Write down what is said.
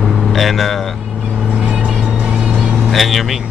And you're mean.